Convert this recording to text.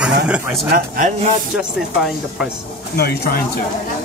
I'm not justifying the price. No, you're trying to.